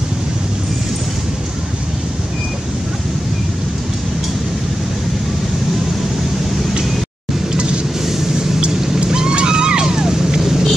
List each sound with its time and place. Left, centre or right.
8.8 s vehicle: centre